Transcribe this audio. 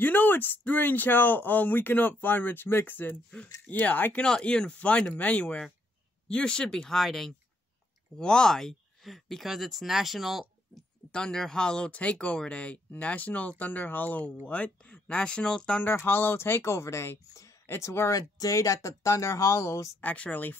You know it's strange how we cannot find Rich Mixon. Yeah, I cannot even find him anywhere. You should be hiding. Why? Because it's National Thunder Hollow Takeover Day. National Thunder Hollow what? National Thunder Hollow Takeover Day. It's where a day that the Thunder Hollows actually